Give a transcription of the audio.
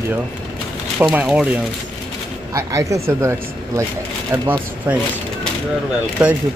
For my audience, I can say that like advanced thanks. You are welcome. Thank you.